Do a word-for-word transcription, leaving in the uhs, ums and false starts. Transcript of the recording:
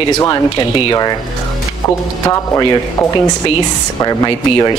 This one can be your cooktop or your cooking space, or might be your